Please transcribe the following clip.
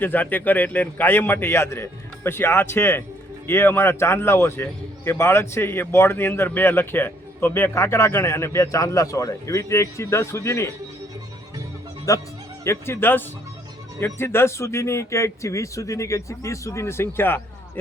જાતે કરે એટલે એને કાયમ માટે યાદ રહે. પછી આ છે એ અમારા ચાંદલાઓ છે કે બાળક છે એ બોર્ડની અંદર બે લખે તો બે કાંકરા ગણે અને બે ચાંદલા ચોડે. એવી રીતે 1થી 10 સુધીની, 1થી 10, 1થી 10 સુધીની કે 1થી 20 સુધીની કે 1થી 30 સુધીની સંખ્યા.